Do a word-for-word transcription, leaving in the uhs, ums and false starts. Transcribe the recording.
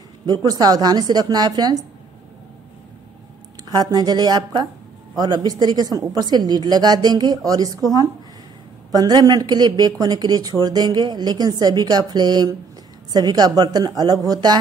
बिल्कुल सावधानी से रखना है फ्रेंड्स, हाथ ना जले आपका। और अब इस तरीके से हम ऊपर से लीड लगा देंगे और इसको हम पंद्रह मिनट के लिए बेक होने के लिए छोड़ देंगे। लेकिन सभी का फ्लेम, सभी का बर्तन अलग होता है।